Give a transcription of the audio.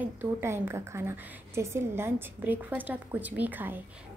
दो टाइम का खाना, जैसे लंच, ब्रेकफास्ट आप कुछ भी खाएं।